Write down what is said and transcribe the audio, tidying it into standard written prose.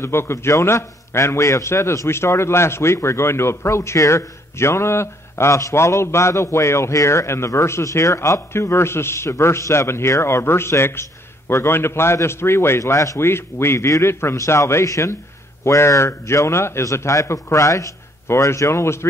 The book of Jonah, and we have said as we started last week, we're going to approach here Jonah swallowed by the whale here, and the verses here up to verse 7 here, or verse 6. We're going to apply this three ways. Last week we viewed it from salvation, where Jonah is a type of Christ. For as Jonah was 3